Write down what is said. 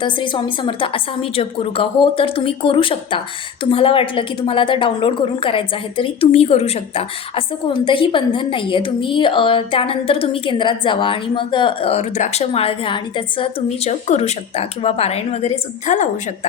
श्री स्वामी समर्थ असा आम्ही जप करू का? हो, तर तुम्ही करू शकता. तुम्हाला वाटलं की तुम्हाला आता डाउनलोड करून करायचं आहे तरी तुम्ही करू शकता. असं कोणतंही बंधन नाही आहे. तुम्ही त्यानंतर तुम्ही केंद्रात जावा आणि मग रुद्राक्ष माळ घ्या आणि त्याचं तुम्ही जप करू शकता किंवा पारायण वगैरे सुद्धा लावू शकता.